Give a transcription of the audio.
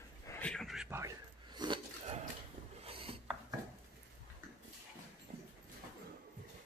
Let's get Andrew's bag.